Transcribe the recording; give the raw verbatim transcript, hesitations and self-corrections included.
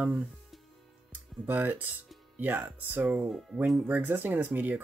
Um, but yeah, so when we're existing in this media